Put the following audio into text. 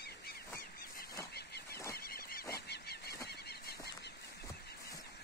(no speech)